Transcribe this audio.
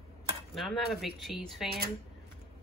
Now, I'm not a big cheese fan.